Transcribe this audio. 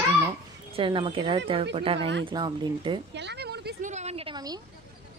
இருந்தோம். சரி, நமக்கு ஏதாவது தேவைப்பட்டால் வாங்கிக்கலாம் அப்படின்ட்டு. எல்லாமே 3 பீஸ் 100 ரூபாவான்னு கேட்டேன் மாமி.